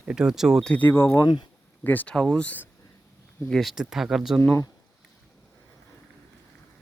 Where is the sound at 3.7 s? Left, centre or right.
Centre.